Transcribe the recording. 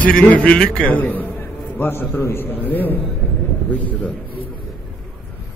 Екатерина Великая. Налево. Ваша троечка налево, вы сюда.